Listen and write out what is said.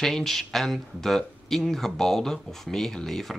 Change en de ingebouwde of meegeleverde.